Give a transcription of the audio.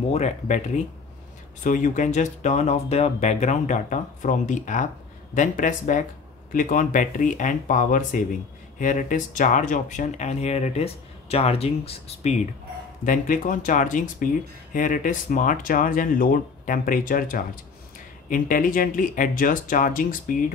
More battery. So you can just turn off the background data from the app, then press back, click on battery and power saving. Here it is charge option and here it is charging speed. Then click on charging speed. Here it is smart charge and low temperature charge. Intelligently adjust charging speed.